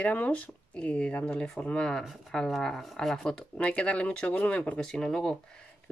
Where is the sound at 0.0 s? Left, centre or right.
Left.